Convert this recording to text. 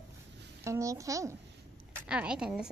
And he came. Alright, and this